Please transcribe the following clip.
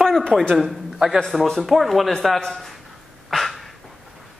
Final point, and I guess the most important one, is that